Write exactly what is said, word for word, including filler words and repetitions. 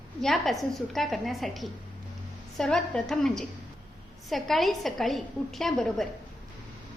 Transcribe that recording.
यापासून सुटका करण्यासाठी सर्वात प्रथम म्हणजे सकाळी सकाळी उठल्याबरोबर.